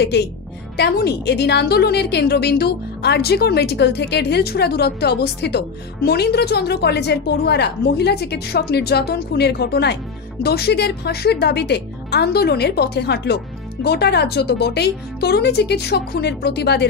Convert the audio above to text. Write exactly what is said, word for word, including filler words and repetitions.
থেকেই। তেমনই এদিন আন্দোলনের কেন্দ্রবিন্দু আরজিকর মেডিকেল থেকে ঢিলছুড়া দূরত্বে অবস্থিত মনীন্দ্রচন্দ্র কলেজের পড়ুয়ারা মহিলা চিকিৎসক নির্যাতন খুনের ঘটনায় দোষীদের ফাঁসির দাবিতে আন্দোলনের পথে হাঁটল। গোটা রাজ্য তো বটেই, তরুণী চিকিৎসক খুনের প্রতিবাদে।